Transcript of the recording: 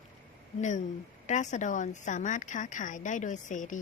1. ราษฎรสามารถค้าขายได้โดยเสรี